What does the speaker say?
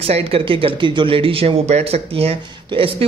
Side करके घर की जो लेडीज हैं वो बैठ सकती हैं। तो एसपी।